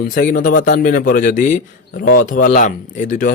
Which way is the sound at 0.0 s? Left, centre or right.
Left.